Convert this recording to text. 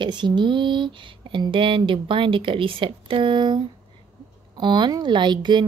Kat sini, and then dia bind dekat receptor on ligand.